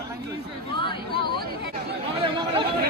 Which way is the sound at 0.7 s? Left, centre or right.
Centre.